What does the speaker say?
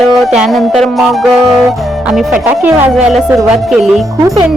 त्यानंतर मग आम्ही फटाके वाजवायला सुरुवात केली. खूप.